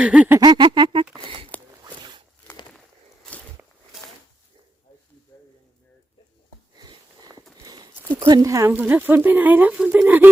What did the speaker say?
ทุกคนถามฝนว่าฝนไปไหนแล้วฝนไปไหน